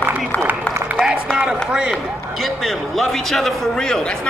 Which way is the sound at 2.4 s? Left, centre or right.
Centre.